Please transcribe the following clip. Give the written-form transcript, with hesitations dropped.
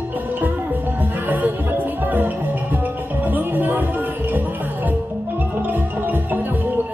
ป้า หน้าศึกประชิด มึงพูดไม่บ้าเหรอ ไม่ต้องพูด